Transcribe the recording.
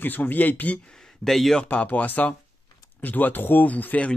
Qui sont VIP. D'ailleurs, par rapport à ça, je dois trop vous faire une